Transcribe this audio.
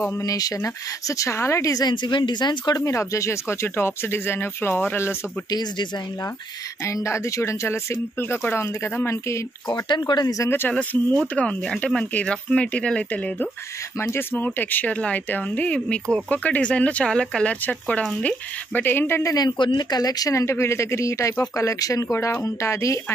Combination. So చాలా designs, even designs కూడా మీరు అబ్జర్వ్ చేసుకోవచ్చు. Drops design, floral, so buttis డిజైన్లా. And అది చూడండి, చాలా సింపుల్గా కూడా ఉంది కదా. మనకి కాటన్ కూడా నిజంగా చాలా స్మూత్గా ఉంది. అంటే మనకి రఫ్ మెటీరియల్ అయితే లేదు, మంచి స్మూత్ టెక్స్చర్లో అయితే ఉంది. మీకు ఒక్కొక్క డిజైన్లో చాలా కలర్ చార్ట్ కూడా ఉంది. బట్ ఏంటంటే నేను కొన్ని కలెక్షన్ అంటే వీళ్ళ దగ్గర ఈ type of collection కూడా ఉంటుంది.